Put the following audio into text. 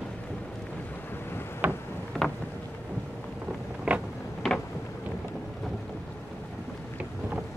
(no speech)